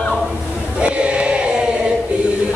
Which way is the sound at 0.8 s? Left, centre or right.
Centre.